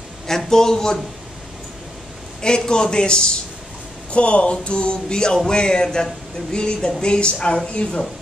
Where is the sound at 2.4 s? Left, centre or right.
Centre.